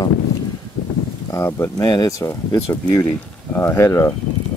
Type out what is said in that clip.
But man, it's a beauty. I had a